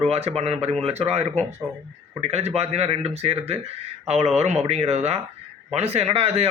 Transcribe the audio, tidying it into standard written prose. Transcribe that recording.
Watch 12-13 லட்ச ரூபா இருக்கும். ஸோ குட்டி கழிச்சு பார்த்தீங்கன்னா ரெண்டும் சேர்த்து அவ்வளோ வரும் அப்படிங்கிறது தான். மனுஷன் என்னடா இது?